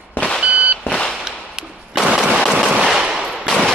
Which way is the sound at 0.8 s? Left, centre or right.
Centre.